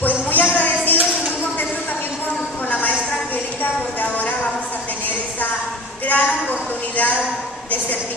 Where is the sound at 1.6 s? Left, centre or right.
Left.